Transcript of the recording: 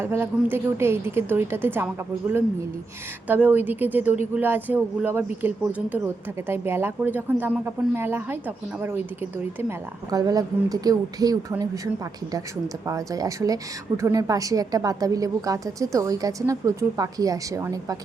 সকালবেলা ঘুম থেকে উঠে এই দিকের দড়িটাতে জামা কাপড়গুলো মেলি, তবে ওইদিকে যে দড়িগুলো আছে ওগুলো আবার বিকেল পর্যন্ত রোদ থাকে, তাই বেলা করে যখন জামা কাপড় মেলা হয় তখন আবার ওই দিকের দড়িতে মেলা। সকালবেলা ঘুম থেকে উঠেই উঠোনে ভীষণ পাখির ডাক শুনতে পাওয়া যায়। আসলে উঠোনের পাশে একটা বাতাবি লেবু গাছ আছে, তো ওই গাছে না প্রচুর পাখি আসে, অনেক পাখি।